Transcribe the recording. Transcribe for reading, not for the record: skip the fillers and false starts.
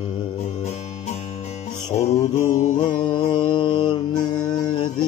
Sordular.